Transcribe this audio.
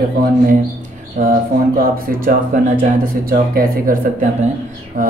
Phone में phone को आप स्विच ऑफ करना चाहें तो स्विच ऑफ कैसे कर सकते हैं अपने।